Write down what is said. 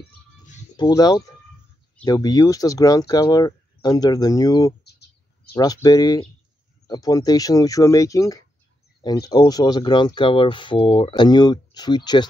pulled out. They'll be used as ground cover under the new raspberry plantation which we're making, and also as a ground cover for a new sweet chestnut.